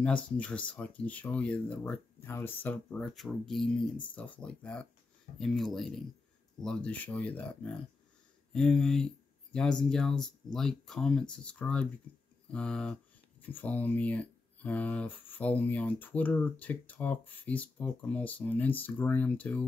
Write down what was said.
Messenger so I can show you how to set up Retrogaming and stuff like that. Emulating. Love to show you that, man. Anyway, guys and gals, like, comment, subscribe. You can follow me on Twitter, TikTok, Facebook. I'm also on Instagram too.